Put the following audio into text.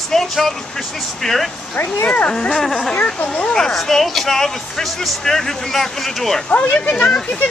Small child with Christmas spirit. Right here, Christmas spirit galore. A small child with Christmas spirit who can knock on the door. Oh, you can knock, you can.